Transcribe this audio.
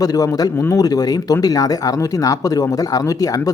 രൂപ മുതൽ 300 രൂപ വരെയും തൊണ്ടില്ലാതെ 640 രൂപ മുതൽ 650.